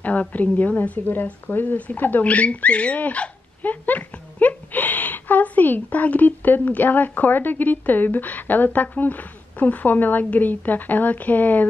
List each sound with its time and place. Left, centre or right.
0.0 s a woman's voice: left
1.5 s a woman's voice: left